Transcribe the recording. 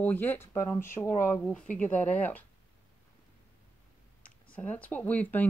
Yet, but I'm sure I will figure that out. So that's what we've been